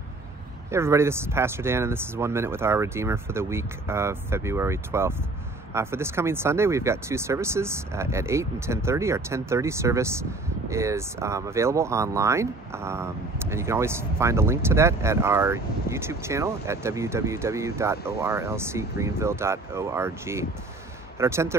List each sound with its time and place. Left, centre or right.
0.7 s speech: centre